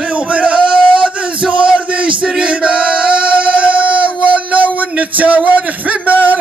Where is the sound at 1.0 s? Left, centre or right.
Right.